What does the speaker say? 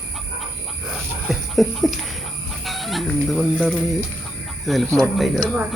എന്ത് കൊണ്ടാണ് ചിലപ്പോൾ മുട്ടയില്ല.